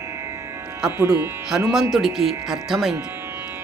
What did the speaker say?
అప్పుడు హనుమంతుడికి అర్థమైంది.